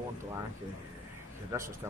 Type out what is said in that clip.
Conto anche che adesso stiamo.